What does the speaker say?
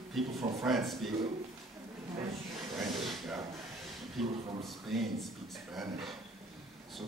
People from France speak French, yeah. And people from Spain speak Spanish. So.